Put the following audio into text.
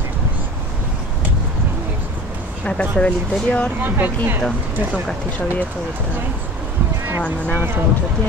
Acá se ve el interior un poquito. Es un castillo viejo y está abandonado hace mucho tiempo.